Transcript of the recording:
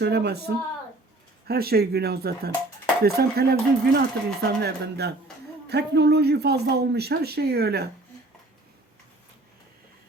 Söylemezsin. Her şey günah zaten. Desen televizyon günahtır insanın evinde. Teknoloji fazla olmuş, her şey öyle.